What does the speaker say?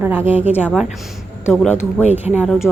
আগে আগে যাবার, তো ওগুলো ধুবো। এখানে আরও।